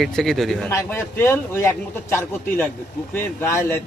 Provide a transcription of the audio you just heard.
থেকেই তৈরি হয়। নাইক বাজার তেল ওই এক মতো চার করতেই লাগবে, টুপের গায়ে।